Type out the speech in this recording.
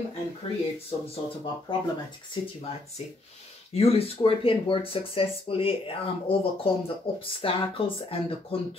And create some sort of a problematic situatie. Jullie Scorpion wordt successfully overcome the obstacles and the